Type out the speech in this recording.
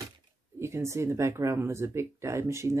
You can see in the background there's a big die machine.